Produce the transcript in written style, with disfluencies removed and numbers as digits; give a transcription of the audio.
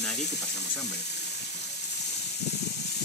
Nadie que pasamos hambre.